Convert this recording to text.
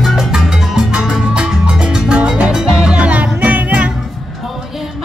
No le pegue a la negra. Oye.